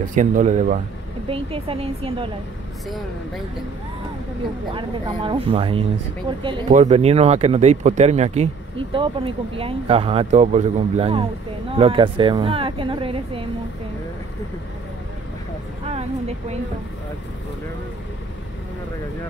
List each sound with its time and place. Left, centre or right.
0.0 s speech: right
4.7 s speech: right
15.8 s speech: right